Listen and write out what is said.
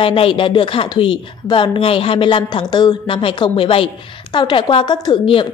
Này đã được hạ thủy vào ngày 25 tháng 4 năm 2017. Tàu trải qua các thử nghiệm.